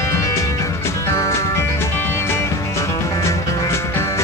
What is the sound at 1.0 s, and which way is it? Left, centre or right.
Music, left.